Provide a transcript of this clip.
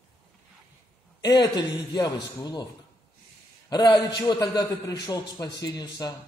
Это ли не дьявольская уловка? Ради чего тогда ты пришел к спасению сам?